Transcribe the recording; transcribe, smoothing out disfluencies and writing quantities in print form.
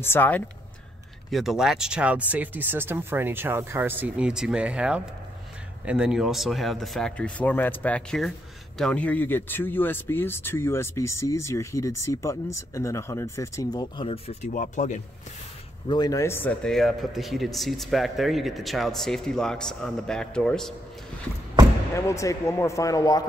Inside, you have the latch child safety system for any child car seat needs you may have. And then you also have the factory floor mats back here. Down here you get two USBs, two USB-Cs, your heated seat buttons, and then a 115 volt, 150 watt plug-in. Really nice that they put the heated seats back there. You get the child safety locks on the back doors. And we'll take one more final walk.